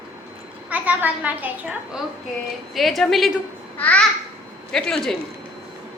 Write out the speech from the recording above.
આ તમારા માટે છે. ઓકે, તે જમી લીધું? હા. કેટલું જમ્યું?